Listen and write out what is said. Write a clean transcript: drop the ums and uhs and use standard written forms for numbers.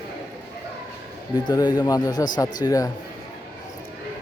ভিতরে এই যে মাদ্রাসার ছাত্রীরা।